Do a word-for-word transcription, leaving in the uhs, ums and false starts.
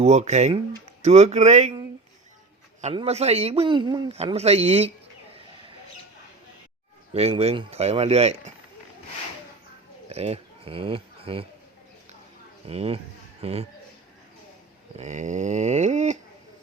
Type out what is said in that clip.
ตัวแข็ง ตัวเกร็ง หันมาใส่อีกมึงมึงหันมาใส่อีก เบิ่งเบิ่งถอยมาเรื่อย เออหืมหืม หืมหืม เอ๊ะ